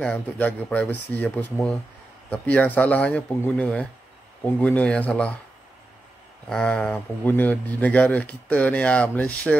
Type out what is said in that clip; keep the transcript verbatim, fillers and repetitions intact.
Untuk jaga privasi apa semua. Tapi yang salahnya pengguna eh. Pengguna yang salah. Ha, pengguna di negara kita ni, ha, Malaysia.